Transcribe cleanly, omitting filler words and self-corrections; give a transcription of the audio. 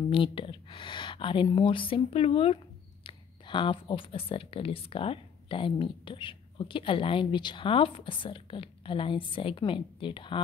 Or in more simple word, half of a circle is called diameter. Okay, a line which half a circle, a line segment that half.